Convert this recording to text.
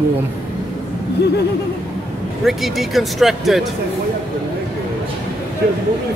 Warm. Ricky deconstructed.